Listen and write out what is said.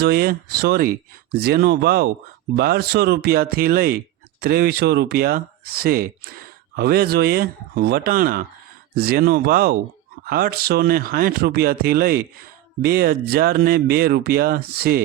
જોઈએ સોરી, જેનો ભાવ 1200 રૂપિયાથી લઈ 2300 રૂપિયા છે. હવે જોઈએ વટાણા, જેનો ભાવ 860 રૂપિયાથી લઈ 2002 રૂપિયા છે.